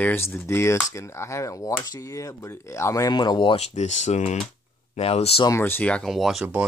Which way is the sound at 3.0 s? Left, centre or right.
Left.